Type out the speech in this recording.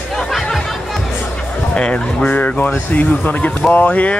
And we're going to see who's going to get the ball here.